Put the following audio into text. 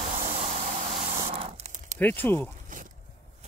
배추.